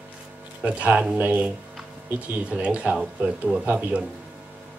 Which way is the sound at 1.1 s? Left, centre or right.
Right.